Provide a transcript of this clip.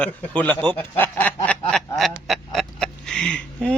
Hula hoop.